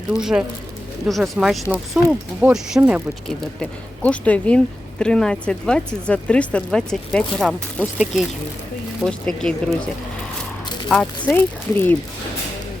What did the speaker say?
Дуже, дуже смачно в суп, в борщ, що-небудь кидати. Коштує він 13,20 за 325 грам. Ось такий, друзі. А цей хліб.